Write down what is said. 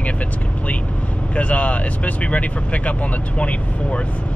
If it's complete, because it's supposed to be ready for pickup on the 24th.